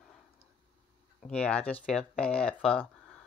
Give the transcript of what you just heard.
Yeah, I just feel bad for